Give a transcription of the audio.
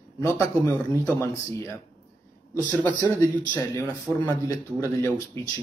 Nota come ornitomanzia, l'osservazione degli uccelli è una forma di lettura degli auspici